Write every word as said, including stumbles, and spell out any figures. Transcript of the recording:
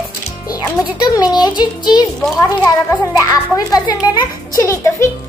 मुझे तो मिनिएचर चीज बहुत ही ज्यादा पसंद है, आपको भी पसंद है ना? चलिए तो फिर।